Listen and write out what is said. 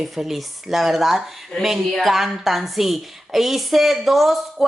Feliz, la verdad, me encantan, sí. Hice 2,